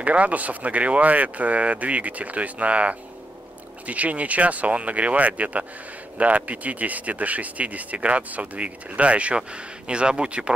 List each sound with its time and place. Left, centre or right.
0.0 s speech: right